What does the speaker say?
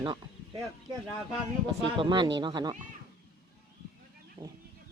เนาะ ก็สิประมาณนี้เนาะค่ะเนาะ